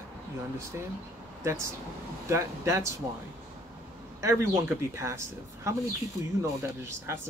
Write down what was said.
You understand? That's why. Everyone could be passive. How many people you know that are just passive?